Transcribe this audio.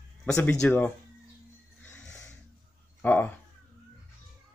Basta video to. Oo.